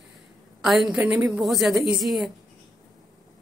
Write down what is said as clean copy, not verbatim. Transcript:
Iron करने में भी बहुत ज़्यादा इजी है।